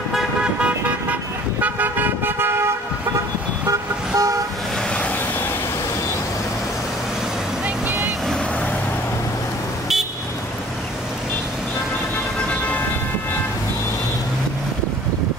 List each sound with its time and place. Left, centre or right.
0.6 s car: centre; by 2.7 s right
3.6 s toot: right
7.6 s vehicle: right